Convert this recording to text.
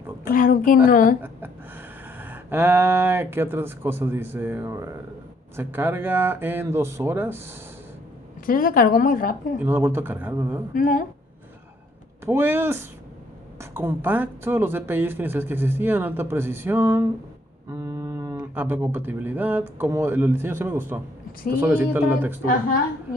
Claro que no. Ah, ¿qué otras cosas dice? Se carga en 2 horas. Sí, se cargó muy rápido. Y no ha vuelto a cargar, ¿verdad? No. Pues, compacto, los DPI que ni sabías que existían, alta precisión, amplia compatibilidad. Como el diseño sí me gustó. Sí, Está suavecita la textura. Ajá.